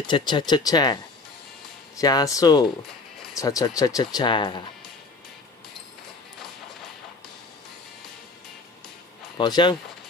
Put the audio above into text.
切切切切，加速，切切切切切，宝箱。